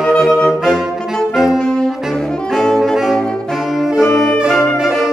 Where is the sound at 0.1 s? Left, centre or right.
Centre.